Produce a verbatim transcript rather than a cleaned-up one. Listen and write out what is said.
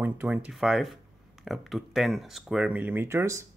point two five up to ten square millimeters.